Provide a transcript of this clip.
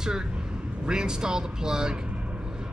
Reinstall the plug.